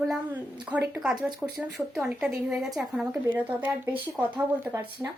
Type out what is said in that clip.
বললাম ঘরে একটু কাজ বাজ করছিলাম, সত্যি অনেকটা দেরি হয়ে গেছে, এখন আমাকে বেরোতে হবে, আর বেশি কথাও বলতে পারছি না।